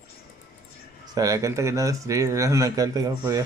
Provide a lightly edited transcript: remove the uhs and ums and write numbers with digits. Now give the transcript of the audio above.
O sea, la carta que no destruir era una carta que no podía.